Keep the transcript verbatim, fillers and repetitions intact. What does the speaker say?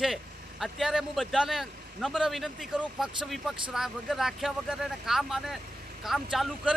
છે. અત્યારે હું બધાને નમ્ર વિનંતી કરું, પક્ષ વિપક્ષ રા- વગર રાખ્યા વગર એને કામ અને કામ ચાલુ કરે.